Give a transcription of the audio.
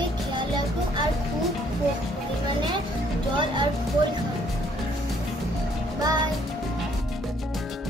খেয়াল রাখুন আর খুব খুব পরিমাণে জল আর খোল খান। বাই।